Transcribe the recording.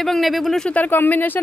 এবং navy blue সুতার combination.